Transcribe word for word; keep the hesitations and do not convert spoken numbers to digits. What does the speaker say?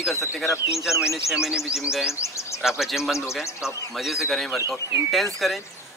कर सकते हैं। अगर आप तीन चार महीने छः महीने भी जिम गए हैं और आपका जिम बंद हो गया तो आप मज़े से करें वर्कआउट, इंटेंस करें।